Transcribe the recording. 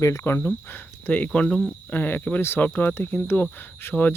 Belt condom. তো এই condom একেবারে সফট হওয়াতে কিন্তু সহজে।